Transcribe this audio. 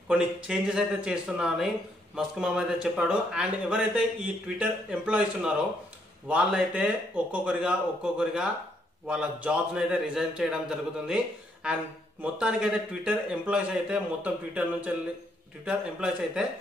కొన్ని చేంజెస్ అయితే చేస్తున్నా అని మస్క్ మామ అయితే చెప్పాడు. అండ్ ఎవరైతే ఈ ట్విట్టర్ ఎంప్లాయీస్ ఉన్నారో వాళ్ళైతే ఒక్కొక్కరిగా ఒక్కొక్కరిగా వాళ్ళ జాబ్స్ని అయితే రిజైన్ చేయడం జరుగుతుంది. అండ్ మొత్తానికైతే ట్విట్టర్ ఎంప్లాయీస్ అయితే మొత్తం ట్విట్టర్ నుంచి ట్విట్టర్ ఎంప్లాయీస్ అయితే.